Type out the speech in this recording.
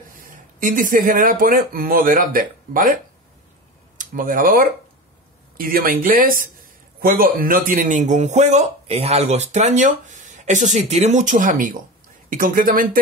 Índice general pone moderator, ¿vale? Moderador, idioma inglés, juego no tiene ningún juego, es algo extraño. Eso sí, tiene muchos amigos. Y concretamente